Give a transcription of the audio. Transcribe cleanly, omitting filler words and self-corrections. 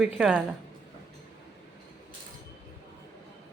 खेळायला.